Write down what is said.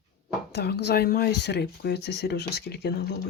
Так, займаюся рибкою. Це Сережа скільки наловив.